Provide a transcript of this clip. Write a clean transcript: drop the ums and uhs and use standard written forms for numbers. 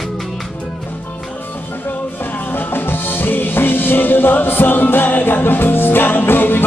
Got the blue sky.